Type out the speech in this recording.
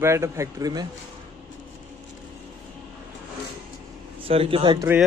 Bat factory में sir की factory है।